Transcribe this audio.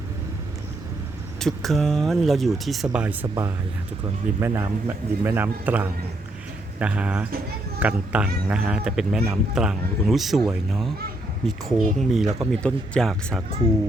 ทุกคนเราอยู่ที่สบายสบายฮะทุกคนริมแม่น้ำตรัง นะฮะ กันตังนะฮะแต่เป็นแม่น้ำตรังทุกคนอุ๊ยสวยเนาะมีโค้งมีแล้วก็มีต้นจากสาคู